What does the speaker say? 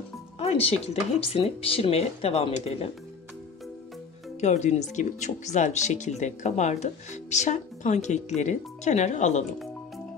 Aynı şekilde hepsini pişirmeye devam edelim. Gördüğünüz gibi çok güzel bir şekilde kabardı. Pişen pankekleri kenara alalım.